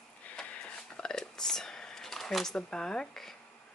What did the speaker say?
But here's the back.